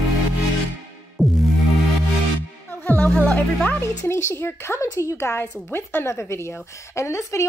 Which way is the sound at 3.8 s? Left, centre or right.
Left.